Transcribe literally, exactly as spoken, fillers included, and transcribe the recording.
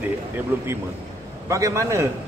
Dia, dia belum terima. Bagaimana?